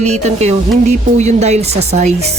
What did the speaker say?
Liitan kayo, hindi po yun dahil sa size.